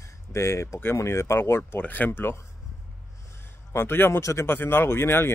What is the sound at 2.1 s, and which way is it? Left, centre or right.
Speech, left.